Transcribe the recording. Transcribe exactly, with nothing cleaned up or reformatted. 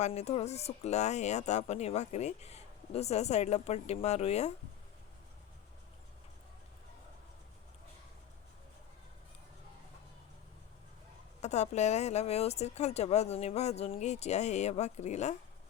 पाणी थोडंसं सुकलं आहे. आता आपण ही भाकरी दुसऱ्या साईडला पलटी मारूया. आता आपल्याला ह्याला व्यवस्थित खालच्या बाजूने भाजून घ्यायची आहे या भाकरीला.